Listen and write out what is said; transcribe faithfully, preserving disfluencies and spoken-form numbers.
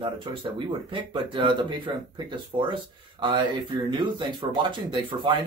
Not a choice that we would pick, but uh, the Patreon picked us for us. Uh, if you're new, thanks for watching. Thanks for finding.